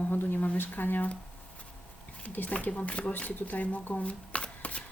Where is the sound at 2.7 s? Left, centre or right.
Left.